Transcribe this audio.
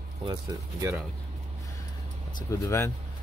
Let's get out. That's a good van.